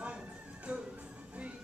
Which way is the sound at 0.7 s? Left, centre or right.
Right.